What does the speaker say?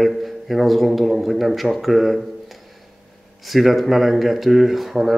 Én azt gondolom, hogy nem csak szívet melengető, hanem